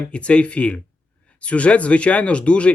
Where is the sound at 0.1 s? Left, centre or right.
Left.